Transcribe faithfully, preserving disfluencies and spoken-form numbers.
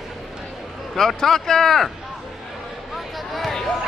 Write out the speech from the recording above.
Go Tucker!